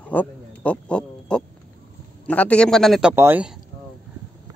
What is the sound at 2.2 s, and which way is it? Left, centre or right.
A man's voice, centre.